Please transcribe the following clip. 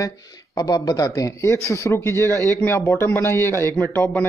अब आप बताते हैं, एक से शुरू कीजिएगा, एक में आप बॉटम बनाइएगा, एक में टॉप बनाइएगा।